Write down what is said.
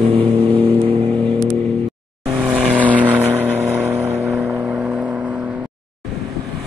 (no speech)